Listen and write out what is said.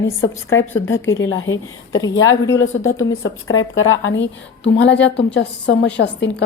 आणि सबस्क्राईबसुद्धा केलेलं आहे. तर या व्हिडिओलासुद्धा तुम्ही सबस्क्राईब करा आणि तुम्हाला ज्या तुमच्या समस्या असतील.